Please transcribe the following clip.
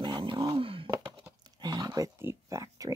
Manual and with the factory.